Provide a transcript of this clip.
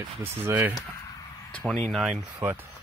This is a 29-foot